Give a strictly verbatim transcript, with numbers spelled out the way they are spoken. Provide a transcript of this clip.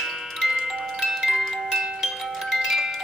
(no speech)